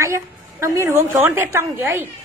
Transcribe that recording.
នៅមានរឿងច្រើនទៀតចង់និយាយ។